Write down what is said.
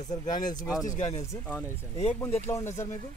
Sir granules, Vestige granules. అవును వేసాను. వేయకముందు ఎట్లా ఉండే సార్ మీకు?